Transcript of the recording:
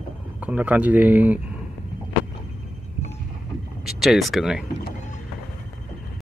こんな感じで、ちっちゃいですけどね。